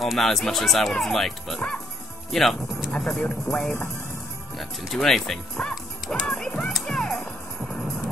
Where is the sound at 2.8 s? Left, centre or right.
Centre.